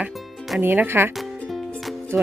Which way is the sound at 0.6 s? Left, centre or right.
Right.